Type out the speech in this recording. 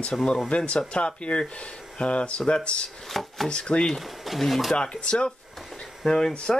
Some little vents up top here. So that's basically the dock itself. Now inside